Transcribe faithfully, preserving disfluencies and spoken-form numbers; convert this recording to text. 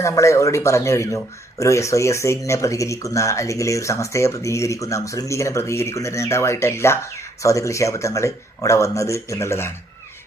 നമ്മൾ ഓൾറെഡി പറഞ്ഞു കഴിഞ്ഞു, ഒരു എസ് വൈ എസിനെ പ്രതികരിക്കുന്ന അല്ലെങ്കിൽ ഒരു സമസ്തയെ പ്രതിനിധീകരിക്കുന്ന, മുസ്ലിം ലീഗിനെ പ്രതിനിധീകരിക്കുന്ന ഒരു നേതാവായിട്ടല്ല സ്വാദിഖ് അലി ശിഹാബ് തങ്ങൾ അവിടെ വന്നത് എന്നുള്ളതാണ്.